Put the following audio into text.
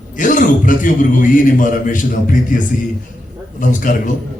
ಎಲ್ರಿಗೂ, ಪ್ರತಿಯೊಬ್ಬರಿಗೂ ಈ ನಿಮ್ಮ ರಮೇಶನ ಪ್ರೀತಿಯ ಸಿಹಿ ನಮಸ್ಕಾರಗಳು.